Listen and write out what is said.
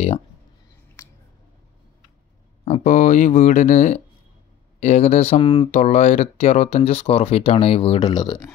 ചെയ്യാം. അപ്പോൾ ഈ വീടിന് ഏകദേശം 965 സ്ക്വയർ ഫീറ്റാണ് ഈ വീടുള്ളത്.